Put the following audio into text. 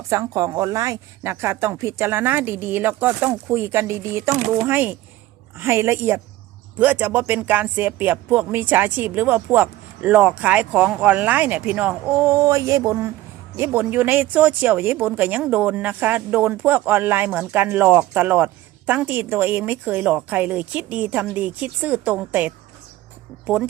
สั่งของออนไลน์นะคะ ต้องพิจารณาดีๆ แล้วก็ต้องคุยกันดีๆ ต้องดูให้ละเอียด เพื่อจะบ่เป็นการเสียเปรียบพวกมิจฉาชีพ หรือว่าพวกหลอกขายของออนไลน์เนี่ยพี่น้อง โอ้ย ยายบนอยู่ในโซเชียล ยายบนก็ยังโดนนะคะ โดนพวกออนไลน์เหมือนกันหลอกตลอด ทั้งที่ตัวเองไม่เคยหลอกใครเลย คิดดีทำดี คิดซื่อตรง แต่ผล